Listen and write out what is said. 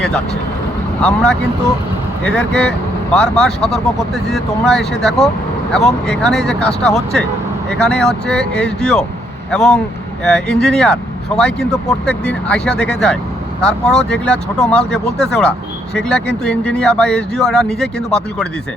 যাচ্ছে। আমরা কিন্তু এদেরকে বারবার সতর্ক করতেছি যে তোমরা এসে দেখো, এবং এখানে যে কাজটা হচ্ছে এখানে হচ্ছে এসডিও এবং ইঞ্জিনিয়ার সবাই কিন্তু প্রত্যেক দিন আইসা দেখে যায়। তারপরও যেগুলা ছোট মাল যে বলতেছে ওরা, সেগুলা কিন্তু ইঞ্জিনিয়ার বা এসডিও এরা নিজেই কিন্তু বাতিল করে দিছে।